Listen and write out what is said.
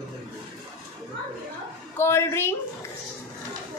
Cold drink.